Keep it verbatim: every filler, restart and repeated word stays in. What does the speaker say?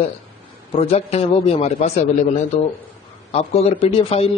Project हैं वो भी हमारे पास अवेलेबल हैं। तो आपको अगर P D F file.